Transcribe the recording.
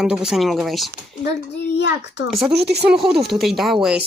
Tam do busa nie mogę wejść. No jak to? Za dużo tych samochodów tutaj dałeś.